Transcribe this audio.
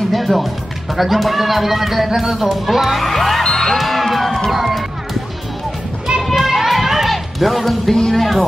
Epoon. Rekajjioñ bar tōmak tok ñan side, deñōt tok, block. Block. Lo kōn team Epoon.